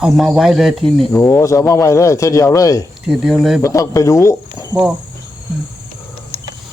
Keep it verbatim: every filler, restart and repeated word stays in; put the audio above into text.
เอามาไว้เลยทีนี้ โอ้สเอามาไว้เลยเท่เดียวเลย ทีเดียวเลย บ่ต้องไปดู บ่